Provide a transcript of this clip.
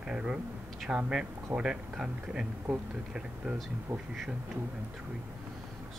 Error. Charmap codec can't encode the characters in position 2 and 3.